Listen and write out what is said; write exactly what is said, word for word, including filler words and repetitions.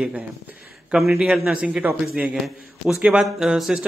गए हैं, community health nursing के टॉपिक्स दिए गए हैं। उसके बाद सिस्टम।